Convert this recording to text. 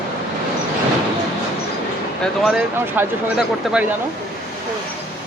তাই তোমাদের আমার সাহায্য সহযোগিতা করতে পারি জানো।